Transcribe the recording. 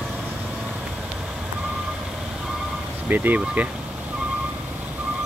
SBD bosku ya.